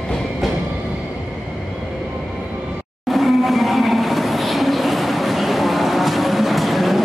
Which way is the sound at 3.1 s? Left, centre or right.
Centre.